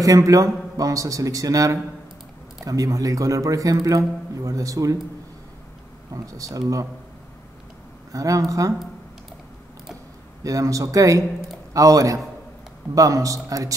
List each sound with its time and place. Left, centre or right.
0.0 s a man's voice: right
6.1 s a man's voice: right
8.1 s a man's voice: right
10.4 s a man's voice: right